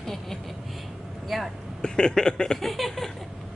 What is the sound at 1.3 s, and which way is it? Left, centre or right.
Speech, centre.